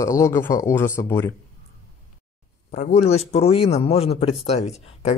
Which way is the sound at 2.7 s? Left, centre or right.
Left.